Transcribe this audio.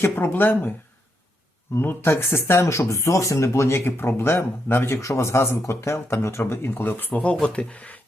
Є проблеми. Ну, так системи, щоб зовсім не було ніяких проблем, навіть якщо у вас газовий котел, там його треба інколи обслуговувати.